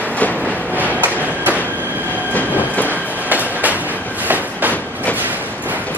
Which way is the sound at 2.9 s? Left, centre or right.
Right.